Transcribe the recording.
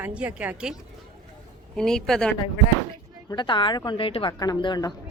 സഞ്ചിയൊക്കെ ആക്കി. ഇനിയിപ്പോൾ ഇതുണ്ടോ, ഇവിടെ താഴെ കൊണ്ടുപോയിട്ട് വെക്കണം. ഇത് കണ്ടോ.